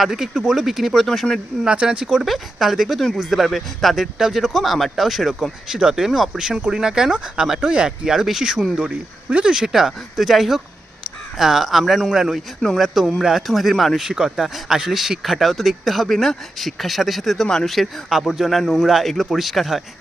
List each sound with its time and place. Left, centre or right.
0.0 s speech: centre
1.6 s speech: centre
2.0 s speech: centre
14.0 s speech: centre
18.1 s speech: centre